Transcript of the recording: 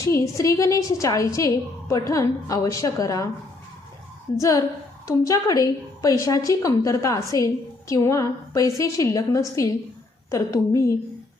श्री गणेश चाळीचे पठण अवश्य करा. जर तुमच्याकडे पैशाची कमतरता असेल किंवा पैसे शिल्लक नसतील तर तुम्ही.